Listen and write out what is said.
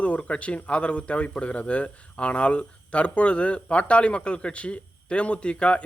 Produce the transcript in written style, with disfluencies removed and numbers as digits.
ஒரு கட்சியின் ஆதரவு தேவைப்படுகிறது. ஆனால் தற்பொழுது பாட்டாளி மக்கள் கட்சி, தேமுதிக.